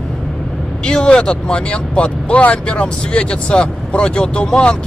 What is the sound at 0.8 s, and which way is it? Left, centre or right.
Speech, centre.